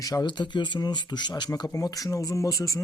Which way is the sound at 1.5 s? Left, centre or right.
Left.